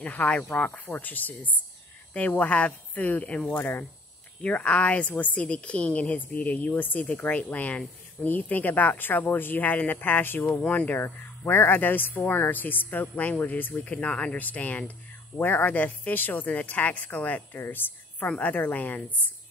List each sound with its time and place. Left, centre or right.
0.0 s speech: left
3.5 s speech: left